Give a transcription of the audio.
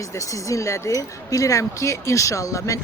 Də sizinlədir. Bilirəm ki, inşallah mən.